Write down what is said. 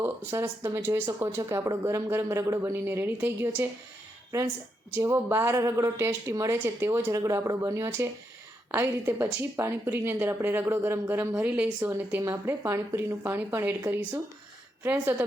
સરસ તમે જોઈ શકો છો કે આપણો ગરમ ગરમ રગડો બનીને રેડી થઈ ગયો છે. ફ્રેન્ડ્સ, જેવો બહાર રગડો ટેસ્ટી મળે છે તેવો જ રગડો આપણો બન્યો છે. આવી રીતે પછી પાણીપુરીની અંદર આપણે રગડો ગરમ ગરમ ભરી લઈશું અને તેમાં આપણે પાણીપુરીનું પાણી પણ એડ કરીશું. ફ્રેન્ડ્સ, તો